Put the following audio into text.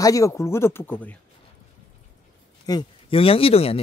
가지가 굵어도 묶어버려. 영양 이동이 안 돼.